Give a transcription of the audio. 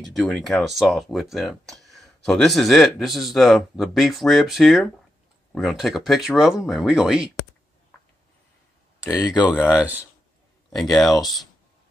To do any kind of sauce with them. So this is it. This is the beef ribs here. We're going to take a picture of them and we're going to eat. There you go, guys and gals.